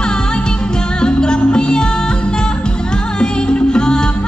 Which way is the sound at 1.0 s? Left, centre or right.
Left.